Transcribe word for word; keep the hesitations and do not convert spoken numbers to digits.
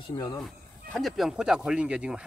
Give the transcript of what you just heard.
보시면은 탄저병 포자 걸린 게 지금.